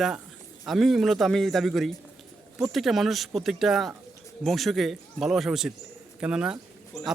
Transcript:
আমি মূলত দাবি করি প্রত্যেকটা মানুষ প্রত্যেকটা বংশকে ভালোবাসা উচিত, কেননা।